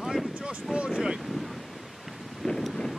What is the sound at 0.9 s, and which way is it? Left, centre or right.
Wind noise, right.